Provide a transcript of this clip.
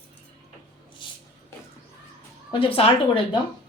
కొంచెం సాల్ట్ కూడా వేద్దాం.